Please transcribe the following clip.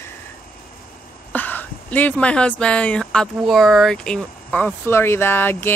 Leave my husband at work in Florida.